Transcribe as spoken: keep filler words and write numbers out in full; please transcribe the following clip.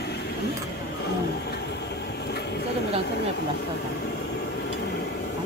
응? 응. 세름이랑 세름이 맛있다. 응.